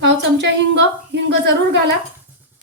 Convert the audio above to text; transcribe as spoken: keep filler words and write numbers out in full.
पाव चमचा हिंग, हिंग जरूर घाला.